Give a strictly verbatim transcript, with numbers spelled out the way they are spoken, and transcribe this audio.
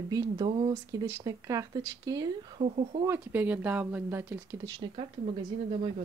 Добить до скидочной карточки. Хо-хо-хо, теперь я, да, обладатель скидочной карты магазина Домовед.